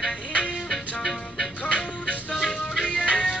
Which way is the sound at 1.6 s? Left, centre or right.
Left.